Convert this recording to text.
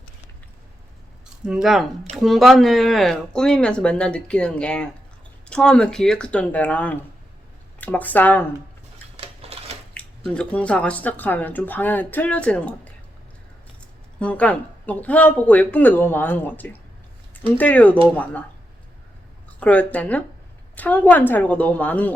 근데 공간을 꾸미면서 맨날 느끼는 게 처음에 기획했던 데랑 막상 이제 공사가 시작하면 좀 방향이 틀려지는 것 같아요. 그러니까 막 찾아보고 예쁜 게 너무 많은 거지. 인테리어도 너무 많아. 그럴 때는 참고한 자료가 너무 많은 것.